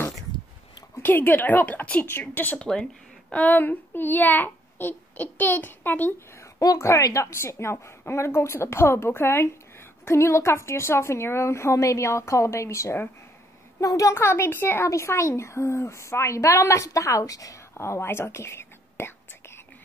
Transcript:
Okay, good. I hope that teaches you discipline. Yeah, it did, Daddy. Okay, that's it now. I'm gonna go to the pub, okay? Can you look after yourself in your own? Or maybe I'll call a babysitter. No, don't call a babysitter. I'll be fine. Oh, fine. You better not mess up the house. Otherwise, I'll give you the belt again.